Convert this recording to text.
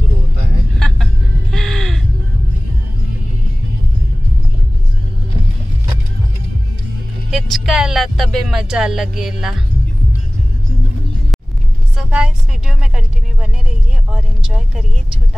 शुरू होता है। हिचकाला तबे मजा लगेला। So guys, video में कंटिन्यू बने रहिए और एंजॉय करिए छोटा।